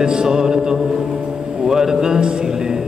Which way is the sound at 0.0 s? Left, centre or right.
Centre.